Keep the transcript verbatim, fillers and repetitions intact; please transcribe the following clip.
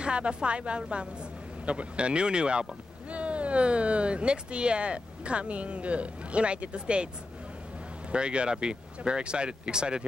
Have a five albums. A new, new album. Uh, next year coming uh, United States. Very good. I'd be very excited excited to